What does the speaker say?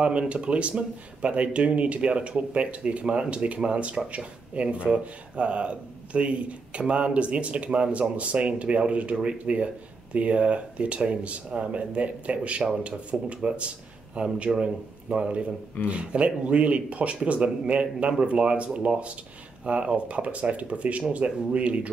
Firemen to policemen, but they do need to be able to talk back to their command, into their command structure, and for the commanders, the incident commanders on the scene to be able to direct their teams, and that was shown to full to bits during 9/11. And that really pushed, because of the number of lives that were lost of public safety professionals, that really